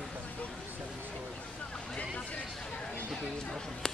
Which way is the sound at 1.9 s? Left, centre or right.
Left.